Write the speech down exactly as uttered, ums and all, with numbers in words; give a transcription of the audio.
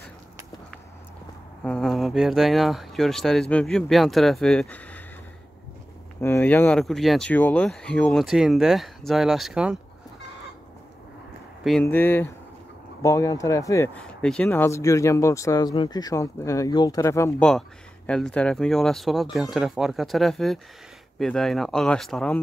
Bu yerda yana ko'rishlaringiz mumkin. Bu yon tarafi Yangiariq Urganch yo'li, yo'lni tengida joylashgan. Bu endi borgan tarafi, lekin hozir ko'rgan bo'lishlaringiz mumkin, shu an yo'l tarafi ham bor. Eldi tarafi yo'l bo'ladi, bu yon taraf orqa tarafi. Bu yerda yana og'ochlar ham.